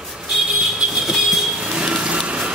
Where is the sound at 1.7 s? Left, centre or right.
Right.